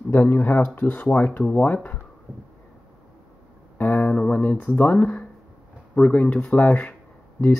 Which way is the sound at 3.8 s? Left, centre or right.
Left.